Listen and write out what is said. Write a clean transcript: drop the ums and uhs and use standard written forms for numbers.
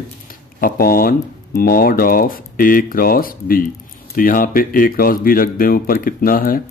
Upon mod of A cross B. तो यहाँ पे ए क्रॉस बी रख दें, ऊपर कितना है?